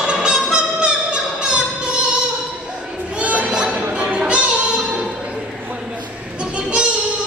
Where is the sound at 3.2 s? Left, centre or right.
Right.